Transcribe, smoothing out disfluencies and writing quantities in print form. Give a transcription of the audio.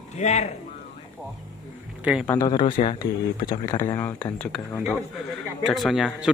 Oke, pantau terus ya di Bocah Blitar Channel dan juga untuk Jacksonnya.